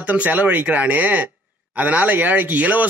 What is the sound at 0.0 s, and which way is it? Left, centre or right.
Speech, right.